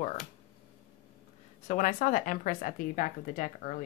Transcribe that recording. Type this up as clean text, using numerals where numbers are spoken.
So when I saw that Empress at the back of the deck earlier,